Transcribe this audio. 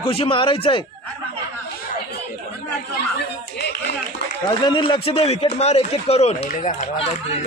खुशी मारायचंय. राजधानी लक्ष दे, विकेट मार एक एक करून. पहिले का हरवा.